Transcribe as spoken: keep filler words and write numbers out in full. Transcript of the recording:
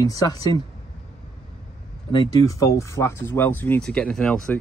Satin, and they do fold flat as well, so if you need to get anything else